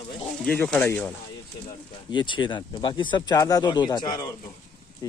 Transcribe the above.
ये जो खड़ा है ये वाला, ये 6 दांत का है। ये 6 दांत पे, बाकी सब 4 दांत और 2 दांत। 4 और 2।